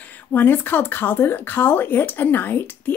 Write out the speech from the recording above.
One is called Call It a Night. The